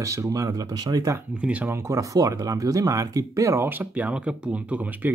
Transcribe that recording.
Essere umano, della personalità, quindi siamo ancora fuori dall'ambito dei marchi, però sappiamo che appunto, come spiega